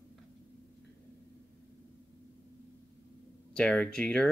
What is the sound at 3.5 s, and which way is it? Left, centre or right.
Speech, centre.